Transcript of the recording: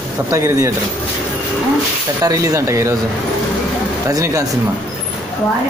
Saptagiri theatre పెట్టా release అంట ఈరోజు రజనీకాంత్ సినిమా.